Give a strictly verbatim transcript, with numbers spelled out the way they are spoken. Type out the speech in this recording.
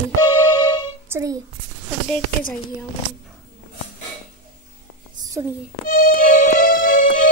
चलिए अब देख के जाइए आप, सुनिए।